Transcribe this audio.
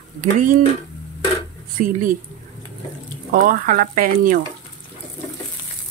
Green chili o jalapeno.